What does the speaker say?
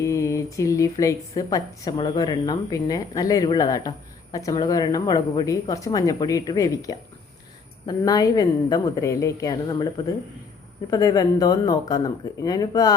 Chilli flakes, പച്ചമുളക് ഒരെണ്ണം, പിന്നെ നല്ല എരിവുള്ളതാട്ടോ, പച്ചമുളക് ഒരെണ്ണം, മുളക് പൊടി, കുറച്ച് മഞ്ഞൾപ്പൊടി ഇട്ട് വേവിക്കുക. നന്നായി വെന്ത മുതിരയിലേക്കാണ് നമ്മളിപ്പോൾ ഇത് വെന്തോന്ന് നോക്കാം നമുക്ക്. ഞാനിപ്പോൾ